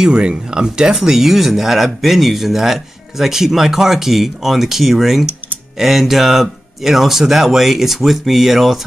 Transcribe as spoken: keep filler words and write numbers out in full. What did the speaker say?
Ring. I'm definitely using that. I've been using that because I keep my car key on the key ring, and uh, you know, so that way it's with me at all times.